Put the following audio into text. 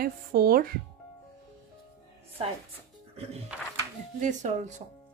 Four sides. This also.